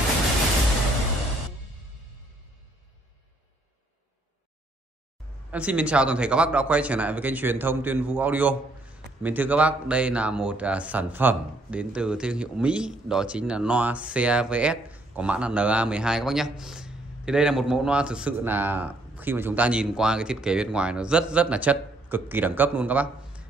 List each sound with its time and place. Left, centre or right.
5.5 s speech: centre